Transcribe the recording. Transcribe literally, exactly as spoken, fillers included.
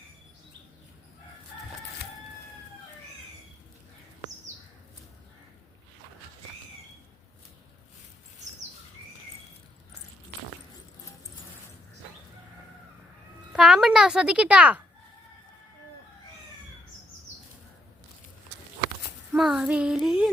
പാമ്പുണ്ടാവും, ശ്രദ്ധിക്കട്ടാ. Maveli.